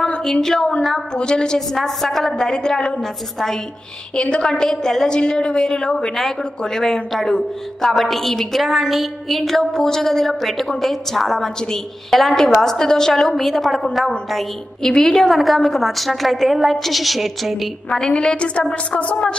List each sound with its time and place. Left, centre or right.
0.2 s a woman's voice: centre
1.7 s a woman's voice: centre
3.0 s a woman's voice: centre
4.1 s a woman's voice: left; by 13.8 s centre
14.9 s a woman's voice: centre
17.9 s a woman's voice: centre; by 19.2 s left